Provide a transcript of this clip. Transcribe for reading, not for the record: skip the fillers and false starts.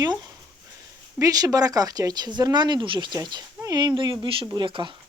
Більше барака хтять, зерна не дуже хтять. Ну, я їм даю більше буряка.